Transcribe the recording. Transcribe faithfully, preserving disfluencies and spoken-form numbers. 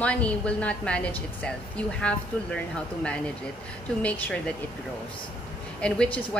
Money will not manage itself. You have to learn how to manage it to make sure that it grows. And which is why